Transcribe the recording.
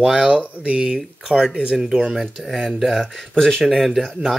While the card is in dormant and position and not